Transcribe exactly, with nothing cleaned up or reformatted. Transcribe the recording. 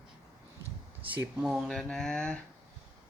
สิบโมงแล้วนะ